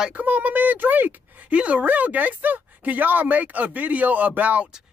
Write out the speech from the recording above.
Like, come on, my man Drake. He's a real gangster. Can y'all make a video about